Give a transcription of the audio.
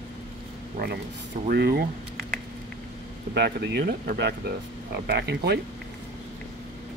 Run them through the back of the unit, or back of the backing plate.